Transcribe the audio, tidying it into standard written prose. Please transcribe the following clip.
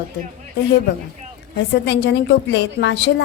तर हे बघा, हयसर तेंच्यांनी टोपलेत मासे.